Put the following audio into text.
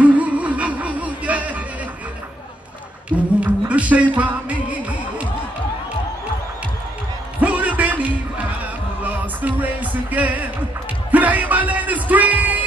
Ooh, yeah. Ooh, the shape I'm in. Would you believe I've lost the race again? Can I hear my lady scream?